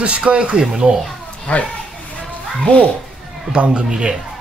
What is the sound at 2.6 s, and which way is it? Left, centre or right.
Speech, left.